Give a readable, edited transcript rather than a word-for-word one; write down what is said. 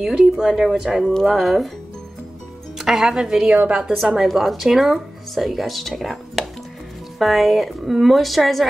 Beautyblender, which I love. I have a video about this on my vlog channel, so you guys should check it out. My moisturizer,